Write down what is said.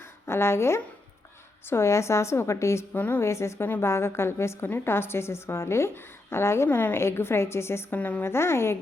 అలాగే soya sauce 1 tea spoon వేసేసుకొని బాగా కలిపేసుకొని టాస్ చేసేసుకోవాలి. అలాగే మనం ఎగ్ ఫ్రై చేసేసుకున్నాం కదా, ఎగ్.